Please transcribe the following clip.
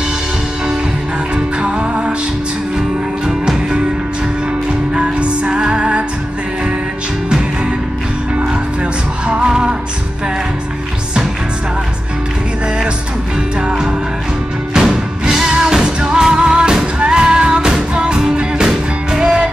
Can I throw caution to the wind? Can I decide to let you in? I fell so hard, so fast, seeing stars, but they led us through the dark. Now it's dawn and clouds are flowing.